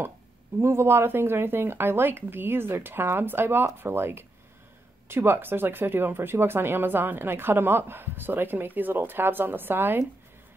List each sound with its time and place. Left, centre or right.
0.6 s speech: right